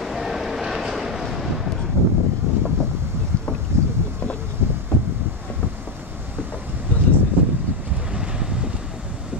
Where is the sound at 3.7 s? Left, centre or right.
Right.